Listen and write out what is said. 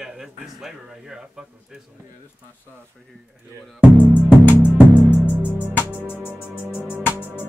Yeah, this flavor right here. I fuck with this one. Yeah, this is my sauce right here. Yeah. What up?